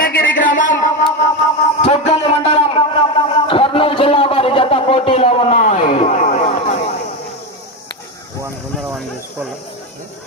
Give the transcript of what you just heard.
గ్రామం, తుగ్గలి మండలం, కర్నూలు జిల్లా వారి జత పోటీలో ఉన్నాయి. వాని ముందర వాడిని చూసుకోవాలా.